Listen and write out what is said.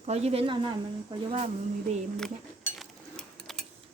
ก็จะเว้นเอาหน่อยมันก็จะว่ามันมีเบมันเลยเนี่ย